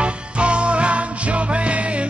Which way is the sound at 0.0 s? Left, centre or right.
Right.